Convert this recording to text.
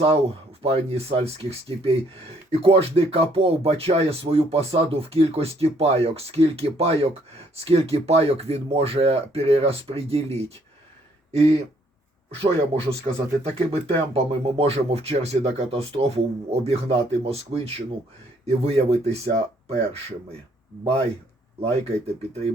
В парні Сальських степей. І кожний капо вбачає свою посаду в кількості пайок. Скільки пайок він може перерозподілити. І що я можу сказати? Такими темпами ми можемо в черзі на катастрофу обігнати Москвинщину і виявитися першими. Бай, лайкайте, підтримуйте.